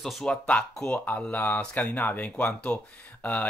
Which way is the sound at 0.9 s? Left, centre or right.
Left.